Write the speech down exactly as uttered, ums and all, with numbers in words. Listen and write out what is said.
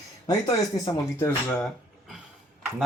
No i to jest niesamowite, że